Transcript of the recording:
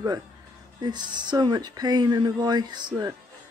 But there's so much pain in her voice that